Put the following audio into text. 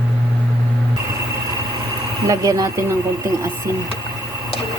Lagyan natin ng konting asin.